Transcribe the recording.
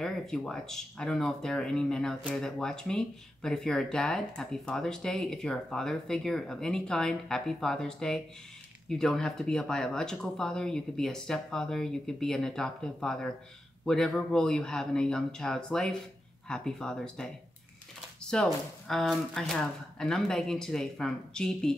If you watch, I don't know if there are any men out there that watch me, but if you're a dad, happy Father's Day. If you're a father figure of any kind, happy Father's Day. You don't have to be a biological father. You could be a stepfather. You could be an adoptive father. Whatever role you have in a young child's life, happy Father's Day. So I have an unbagging today from GB.